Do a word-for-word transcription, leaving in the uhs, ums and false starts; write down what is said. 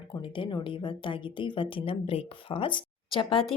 ಮಾಡ್ಕೊಂಡಿದ್ದೆ. ನೋಡಿ, ಇವತ್ತಾಗಿತ್ತು ಇವತ್ತಿನ ಬ್ರೇಕ್ಫಾಸ್ಟ್ ಚಪಾತಿ.